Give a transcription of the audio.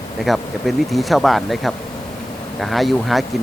นะครับ จะเป็นวิถีชาวบ้านนะครับ ก็หาอยู่หากิน